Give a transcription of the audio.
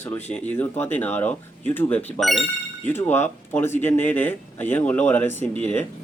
ဆိုလို့ရှိရင်အရင်ဆုံးသွားသင့်တာကတော့ YouTube ပဲဖြစ်ပါတယ်။ YouTube က policy တဲ့နဲတယ်အရမ်းကိုလောက်ရတာလည်းဆင်ပြေတယ်။